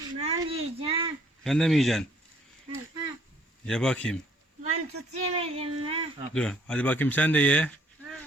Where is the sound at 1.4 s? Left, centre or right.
Centre.